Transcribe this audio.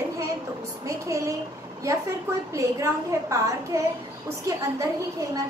है तो उसमें खेलें, या फिर कोई प्लेग्राउंड है, पार्क है, उसके अंदर ही खेलना।